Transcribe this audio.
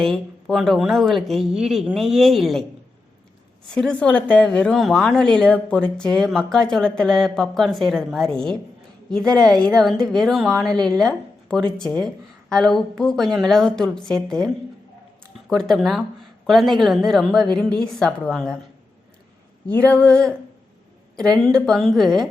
போன்ற உணவுகளுக்கு ஈடு இணையே இல்லை. சிறு சோளத்தை வெறும் வாணலியில் பொரித்து மக்காச்சோளத்தில் பாப்கார்ன் செய்கிறது மாதிரி இதை வந்து வெறும் வாணலியில் பொரித்து அதில் உப்பு கொஞ்சம் மிளகுத்தூள் சேர்த்து கொடுத்தோம்னா குழந்தைகள் வந்து ரொம்ப விரும்பி சாப்பிடுவாங்க. இரவு 2 பங்கு.